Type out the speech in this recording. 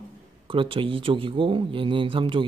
그렇죠. 2족이고 얘는 3족이죠.